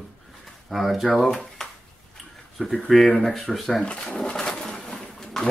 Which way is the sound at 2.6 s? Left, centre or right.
Left.